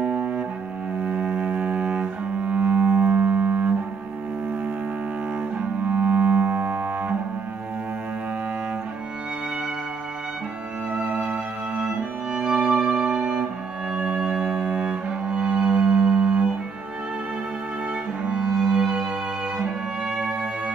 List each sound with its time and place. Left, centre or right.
0.0 s music: right
1.0 s cello: centre
5.9 s cello: right
10.9 s music: right
18.4 s cello: centre
19.6 s music: centre